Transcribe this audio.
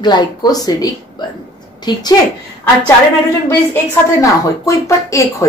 ગ્લાયકોસિડિક બંધ. ઠીક છે? આ ચારે નાઇટ્રોજન બેઝ એક સાથે ના હોય, કોઈ પણ એક હોય.